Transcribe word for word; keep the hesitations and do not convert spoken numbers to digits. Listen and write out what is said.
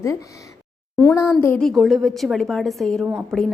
மூணாம் தேதி கொலு வச்சு வழிபாடு செய்கிறோம் அப்படின்னு.